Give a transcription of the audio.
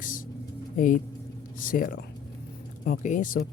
8, 0. Okay, so